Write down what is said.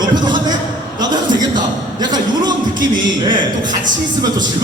옆에도 하네? 나도 해도 되겠다. 약간 이런 느낌이 네. 또 같이 있으면 또 즐거워.